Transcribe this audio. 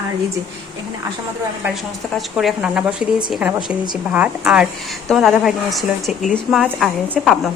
আর এই যে এখানে আসা মাত্র আমি বাড়ির সমস্ত কাজ করে এখন রান্না বসিয়ে দিয়েছি। এখানে বসিয়ে দিয়েছি ভাত, আর তোমার দাদা ভাই নিয়ে এসেছিলো হচ্ছে ইলিশ মাছ আর হচ্ছে পাবদা।